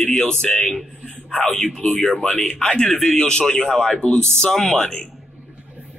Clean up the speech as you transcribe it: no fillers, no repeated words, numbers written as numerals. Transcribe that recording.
Video saying how you blew your money. I did a video showing you how I blew some money.